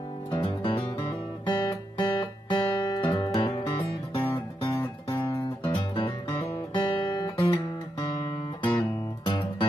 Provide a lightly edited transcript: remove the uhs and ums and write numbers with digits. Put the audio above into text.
(no speech)